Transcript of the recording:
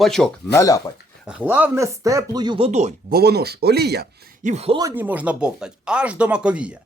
Бачок наляпать. Главне, з теплою водою, бо воно ж олія, і в холодній можна бовтать аж до маковія.